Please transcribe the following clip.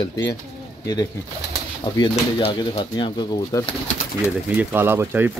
चलते हैं। ये देखें, अभी अंदर ले जाके दिखाते हैं आपको कबूतर। ये देखें, ये काला बच्चा भी।